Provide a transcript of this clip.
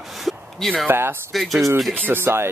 You know, fast food society.